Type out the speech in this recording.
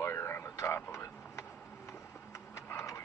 Wire on the top of it. We